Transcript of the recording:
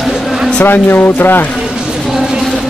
С раннего утра.